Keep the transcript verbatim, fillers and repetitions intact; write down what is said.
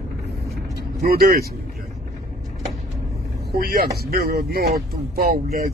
Ну дивись, блядь. Хуяк збили одного, впав, блядь.